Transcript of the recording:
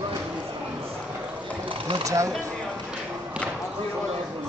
Good jump.